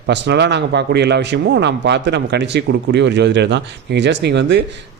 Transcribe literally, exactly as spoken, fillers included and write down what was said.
பர்சனலாக நாங்கள் பார்க்கக்கூடிய எல்லா விஷயமும் நம்ம பார்த்து நம்ம கணிச்சு கொடுக்கக்கூடிய ஒரு ஜோதிடர் தான். நீங்கள் ஜஸ்ட் நீங்கள் வந்து.